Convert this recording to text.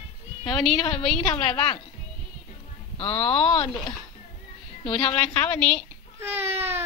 แล้ววันนี้วิ่งทำอะไรบ้าง อ๋อ หนูทำอะไรคะวันนี้